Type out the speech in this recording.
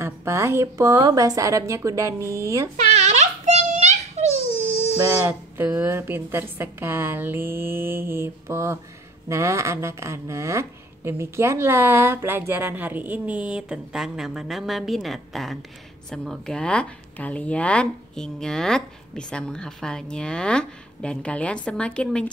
Apa Hipo bahasa Arabnya kuda nil? Farasun nahri. Betul, pinter sekali Hipo. Nah, anak-anak, demikianlah pelajaran hari ini tentang nama-nama binatang. Semoga kalian ingat, bisa menghafalnya, dan kalian semakin